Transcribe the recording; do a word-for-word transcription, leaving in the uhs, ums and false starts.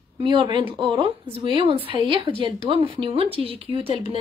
مية وأربعين الاورو، زوين صحيح وديال الدوام وفنيون، تيجي cute البنات.